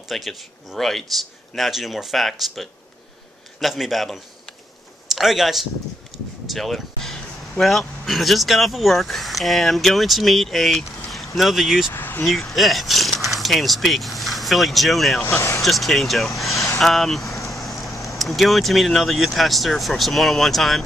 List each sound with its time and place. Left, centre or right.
0.1 s speech: centre
6.1 s a sound: centre
6.5 s speech: centre
11.9 s speech: left
12.3 s speech: centre
15.2 s speech: left
15.6 s speech: centre